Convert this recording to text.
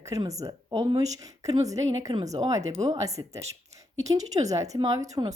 Kırmızı olmuş. Kırmızı ile yine kırmızı. O halde bu asittir. İkinci çözelti mavi turnusol.